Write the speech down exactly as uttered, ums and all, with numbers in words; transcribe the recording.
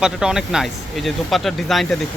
দোপাট্টাটা অনেক নাইস। এই যে দোপাট্টার ডিজাইনটা দেখুন।